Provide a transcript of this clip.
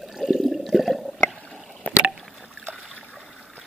(no speech)